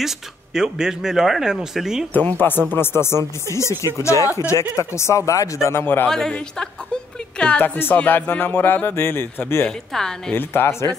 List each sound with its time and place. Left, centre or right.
0.6 s speech: centre
2.1 s speech: left
6.0 s a man's voice: centre; by 9.7 s left
9.7 s a man's voice: centre
10.3 s speech: left